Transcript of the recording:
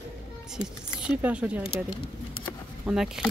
C'est super joli, regardez. En acrylique.